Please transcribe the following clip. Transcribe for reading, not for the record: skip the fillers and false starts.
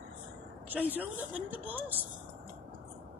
Shall I throw one of the balls?